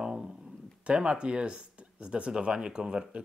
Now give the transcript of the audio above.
Temat jest zdecydowanie